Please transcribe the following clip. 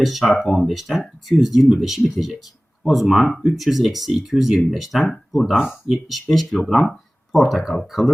Çarpı 15'ten 225'i bitecek. O zaman 300 eksi 225'ten burada 75 kilogram portakal kalır.